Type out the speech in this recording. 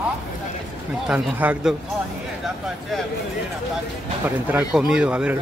Ahí están los hot dogs para entrar comido a ver.